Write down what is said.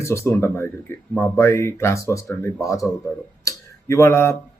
వస్తూ ఉంటారు నా దగ్గరికి. మా అబ్బాయి క్లాస్ ఫస్ట్ అండి, బాగా చదువుతాడు. ఇవాళ.